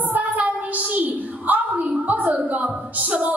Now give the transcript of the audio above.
مثبت اندیشی. آری بزرگان، شما.